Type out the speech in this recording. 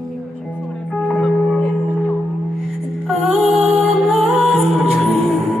And all my dreams.